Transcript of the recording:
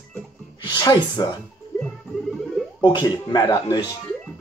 Scheiße. Okay, mattert nicht.